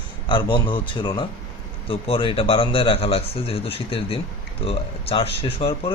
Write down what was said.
আর বন্ধ হচ্ছিল না। তো পরে এটা বারান্দায় রাখা লাগছে, যেহেতু শীতের দিন। তো চার্জ শেষ হওয়ার পরে।